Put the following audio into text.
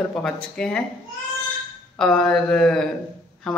पहुंच चुके हैं और।